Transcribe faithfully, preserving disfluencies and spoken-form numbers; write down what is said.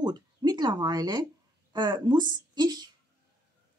Gut, mittlerweile äh, muss ich